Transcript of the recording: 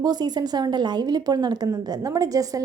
Boss season 7-ന്റെ ലൈവിൽ ഇപ്പോൾ നടക്കുന്നത് നമ്മുടെ ജസൽ.